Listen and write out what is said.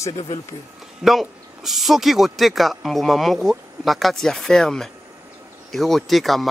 Se développer. Donc soki koteka mbuma moko na kati ya ferme ekoki kotekama.